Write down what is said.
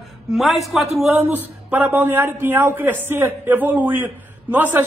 Mais 4 anos para Balneário Pinhal crescer, evoluir. Nossa.